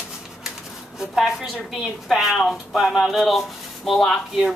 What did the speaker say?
The packers are being bound by my little Molokhiya